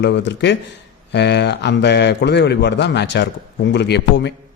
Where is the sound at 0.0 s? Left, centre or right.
Left.